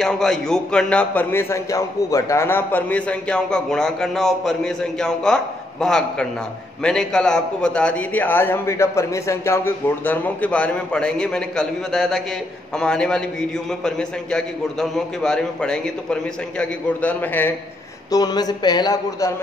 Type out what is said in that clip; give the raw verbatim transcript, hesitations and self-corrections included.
संख्याओं का योग करना, परिमेय संख्याओं को घटाना, परिमेय संख्याओं का गुणा करना और परिमेय संख्याओं का भाग करना। मैंने कल आपको बता दी थी। आज हम बेटा परिमेय संख्याओं के गुणधर्मों के बारे में पढ़ेंगे। मैंने कल भी बताया था कि हम आने वाली वीडियो में परिमेय संख्या के गुणधर्मों के बारे में पढ़ेंगे। तो परिमेय संख्या के गुणधर्म हैं, तो उनमें से पहला गुणधर्म।